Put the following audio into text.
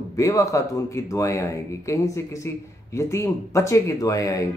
बेवा खातून की दुआएं आएंगी, कहीं से किसी यतीम बच्चे की दुआएं आएंगी।